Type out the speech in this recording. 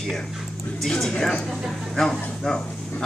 DDM. No, no.